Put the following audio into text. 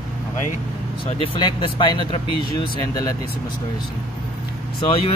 Okay? So deflect the spinotrapezius and the latissimus dorsi. So you